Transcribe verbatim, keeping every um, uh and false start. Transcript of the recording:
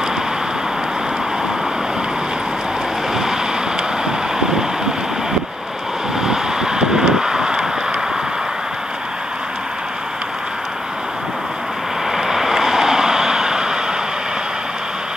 (no speech)